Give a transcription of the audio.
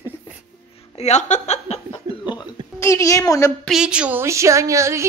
Ja. Lol. Gremo na pičo, Šanja.